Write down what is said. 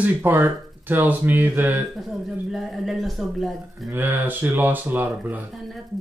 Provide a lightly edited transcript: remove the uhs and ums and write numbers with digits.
Part tells me that Because of the blood, the loss of blood. Yeah, she lost a lot of blood. Cannot.